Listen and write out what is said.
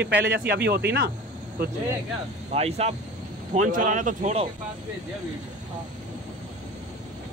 पहले जैसी अभी होती ना तो भाई साहब फोन चुराना तो छोड़ो।